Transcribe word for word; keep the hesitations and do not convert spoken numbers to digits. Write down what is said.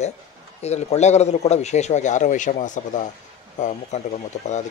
ಇದರಲ್ಲಿ ಕೊಳ್ಳೇಗಾಲದಲ್ಲೂ ಕೂಡ ವಿಶೇಷವಾಗಿ ಆರ್ಯವೈಶ್ಯ ಮಹಾಸಭಾದ ಮುಖಂಡರುಗಳು ಮತ್ತು ಪದಾಧಿಕಾರಿಗಳು.